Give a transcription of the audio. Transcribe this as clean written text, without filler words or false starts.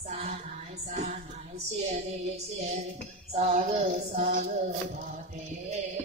萨那萨那谢利谢利，萨日萨日巴提。